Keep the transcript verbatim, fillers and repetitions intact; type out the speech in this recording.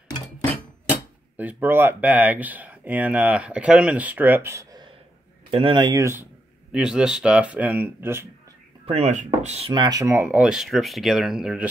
These burlap bags, and uh, I cut them into strips, and then I use use this stuff and just pretty much smash them all, all these strips together, and they're just